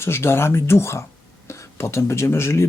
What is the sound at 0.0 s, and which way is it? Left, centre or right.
Speech, left.